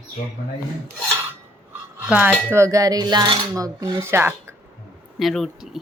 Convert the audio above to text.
ભાત વઘારેલા અને મગનું શાક ને રોટલી.